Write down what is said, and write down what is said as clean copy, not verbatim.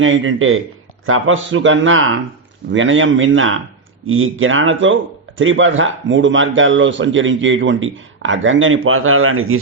ఏంటంటే తపస్సు కన్నా వినయం మిన్న. ఈ జ్ఞానతో త్రిపథ మూడు మార్గాల్లో సంచరించేటువంటి ఆ గంగని పాతాళాన్ని.